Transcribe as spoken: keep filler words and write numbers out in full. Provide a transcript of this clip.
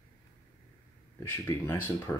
This should be nice and perfect.